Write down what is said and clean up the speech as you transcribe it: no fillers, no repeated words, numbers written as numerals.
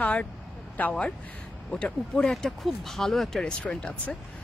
Tower, ওটার উপরে একটা খুব ভালো একটা রেস্টুরেন্ট আছে।